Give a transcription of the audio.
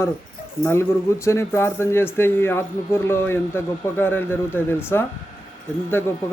నలుగురు కూర్చొని ప్రార్థన చేస్తే ఈ ఆత్మకూరులో ఎంత గొప్ప కార్యాలు జరుగుతాయి తెలుసా? ఎంత గొప్ప.